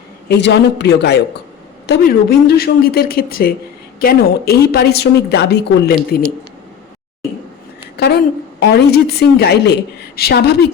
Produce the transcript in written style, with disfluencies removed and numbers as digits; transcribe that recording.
এই জনপ্রিয় গায়ক। তবে রবীন্দ্রসঙ্গীতের ক্ষেত্রে কেন এই পারিশ্রমিক দাবি করলেন তিনি? কারণ অরিজিৎ সিং গাইলে স্বাভাবিক।